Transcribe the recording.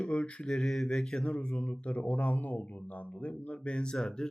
Ölçüleri ve kenar uzunlukları oranlı olduğundan dolayı bunlar benzerdir.